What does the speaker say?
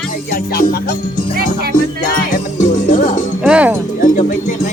อย่าจับนะครับ อย่าให้มันอยู่เด้อ เออ เดี๋ยวจะไปเต้นให้